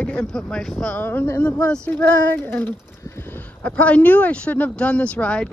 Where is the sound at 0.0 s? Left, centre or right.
Centre.